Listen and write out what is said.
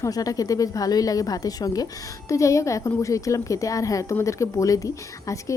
শসাটা খেতে বেশ ভালোই লাগে ভাতের সঙ্গে। তো যাই হোক, এখন বসে গেছিলাম খেতে। আর হ্যাঁ, তোমাদেরকে বলে দিই, আজকে।